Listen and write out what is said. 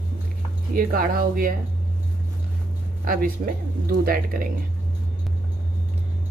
ये गाढ़ा हो गया है। अब इसमें दूध ऐड करेंगे।